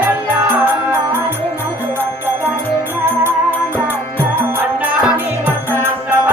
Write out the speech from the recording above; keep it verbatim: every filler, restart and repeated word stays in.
అన్నా నీ.